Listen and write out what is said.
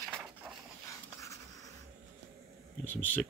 Got some sick